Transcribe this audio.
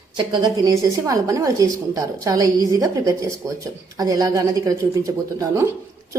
చక్కగా తినేసేసి వాళ్ళ పని వాళ్ళు చేసుకుంటారు. చాలా ఈజీగా ప్రిపేర్ చేసుకోవచ్చు. అది ఎలాగా అన్నది ఇక్కడ చూపించబోతున్నాను.